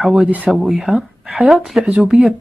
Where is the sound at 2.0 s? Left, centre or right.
Centre.